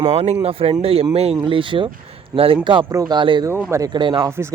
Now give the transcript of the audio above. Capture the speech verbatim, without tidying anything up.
Morning నా friend MA English, నాది ఇంకా అప్రూవ్ కాలేదు. మరి ఎక్కడైనా ఆఫీస్.